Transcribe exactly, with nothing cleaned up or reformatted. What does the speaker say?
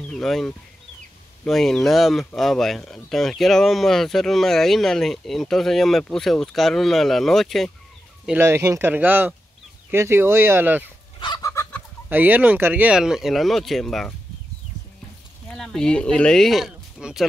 No hay, no hay nada. Ah, vaya. Tan siquiera vamos a hacer una gallina. Entonces yo me puse a buscar una a la noche y la dejé encargada. Que si hoy a las... Ayer lo encargué en la noche, va. Sí, y, y le dije, se